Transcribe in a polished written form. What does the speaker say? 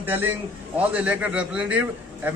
Telling all the elected representative.